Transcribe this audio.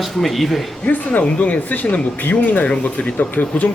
식품의 2회. 헬스나 운동에 쓰시는 뭐 비용이나 이런 것들이 또 계속 고정.